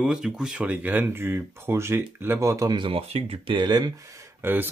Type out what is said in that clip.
Du coup sur les graines du projet Laboratoire mésomorphique du PLM.